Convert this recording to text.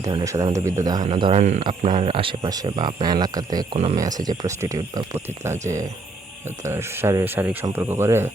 ধরনের সাধারণত বিদ্যা দেওয়া হয় না। ধরেন আপনার আশেপাশে বা আপনার এলাকাতে কোনো মেয়ে আছে যে প্রস্টিটিউট বা পতিতা, যে তার শারীরিক সম্পর্ক করে।